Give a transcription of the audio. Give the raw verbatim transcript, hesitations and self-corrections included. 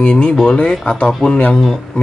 Ini boleh, ataupun yang.